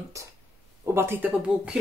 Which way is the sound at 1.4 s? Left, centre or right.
Centre.